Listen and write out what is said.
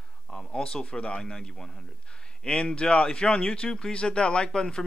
Also for the i9100. And if you're on YouTube, please hit that like button for